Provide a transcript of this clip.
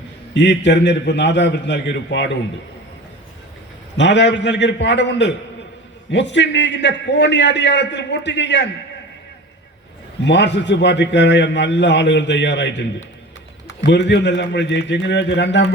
ഈ തെരഞ്ഞെടുപ്പ് നാദാപുരത്ത് നൽകിയൊരു പാഠമുണ്ട്. നാദാപുരത്ത് നൽകിയൊരു പാഠമുണ്ട്. മുസ്ലിം ലീഗിന്റെ കോണി അടയാളത്തിൽ വോട്ട് ചെയ്യാൻ മാർക്സിസ്റ്റ് പാർട്ടിക്കാരായ നല്ല ആളുകൾ തയ്യാറായിട്ടുണ്ട്. വെറുതെ ഒന്നല്ല നമ്മൾ ജയിച്ചു. എങ്ങനെ രണ്ടാം.